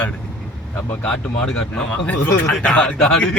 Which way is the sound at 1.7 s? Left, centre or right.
Centre.